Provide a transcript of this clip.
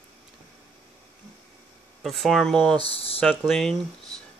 Performal Suckling.